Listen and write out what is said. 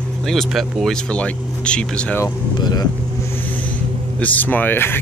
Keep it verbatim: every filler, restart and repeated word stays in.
I think it was Pep Boys for like cheap as hell, but uh, this is my.